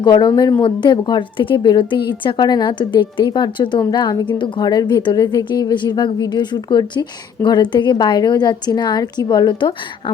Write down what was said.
গরমের মধ্যে ঘর থেকে বেরোতেই ইচ্ছা করে না। তো দেখতেই পারছো তোমরা, আমি কিন্তু ঘরের ভেতরে থেকেই বেশিরভাগ ভিডিও শ্যুট করছি, ঘরের থেকে বাইরেও যাচ্ছি না। আর কি বলো তো,